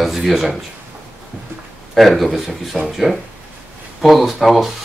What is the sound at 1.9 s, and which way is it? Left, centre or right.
Speech, centre.